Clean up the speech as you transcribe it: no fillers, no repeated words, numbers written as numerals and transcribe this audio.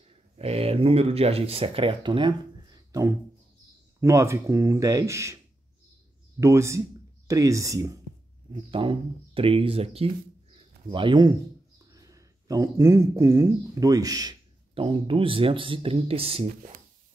Número de agente secreto, né? Então, 9 com 1, 10, 12, 13. Então, 3 aqui, vai 1. Então, 1 com 1, 2. Então, 235.